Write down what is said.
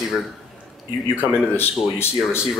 You come into this school, you see a receiver.